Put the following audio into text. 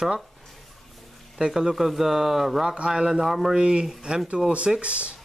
Truck. Take a look at the Rock Island Armory M206.